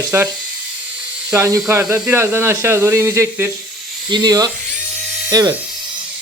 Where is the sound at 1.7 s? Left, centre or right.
Right.